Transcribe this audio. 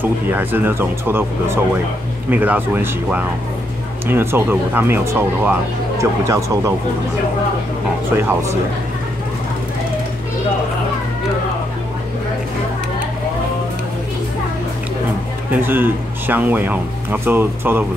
猪蹄还是那种臭豆腐的臭味，米格大叔很喜欢哦，因为臭豆腐它没有臭的话，就不叫臭豆腐了嘛，哦，所以好吃。先是香味哦，然后之后臭豆腐。